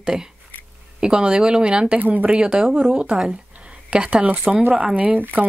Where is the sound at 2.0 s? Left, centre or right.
Right.